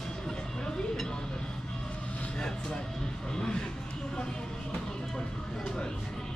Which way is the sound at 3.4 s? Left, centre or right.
Left.